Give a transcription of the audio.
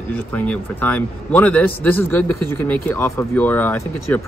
You're just playing it for time. One of this is good because you can make it off of your, I think it's your